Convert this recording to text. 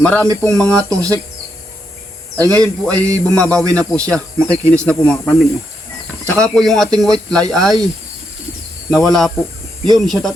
Marami pong mga tusik. Ay ngayon po ay bumabawi na po siya. Makikinis na po mga kaparmin. Oh. Tsaka po yung ating white fly ay nawala po. Yun, shout out.